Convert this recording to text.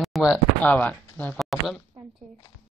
Where? Alright, no problem. Round two.